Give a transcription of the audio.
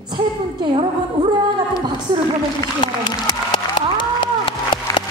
세 분께 여러분 우레와 같은 박수를 보내주시기 바랍니다. 아!